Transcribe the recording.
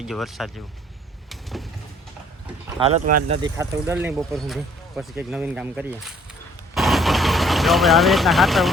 ગયો વરસાદ જેવું. હાલો તો આજ નદી ખાતર ઉડાડ નહીં બપોર સુધી, પછી કંઈક નવીન કામ કરીએ. જો ભાઈ, આવી રીતના ખાતર.